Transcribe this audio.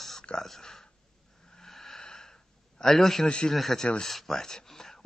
Рассказов. Алехину сильно хотелось спать.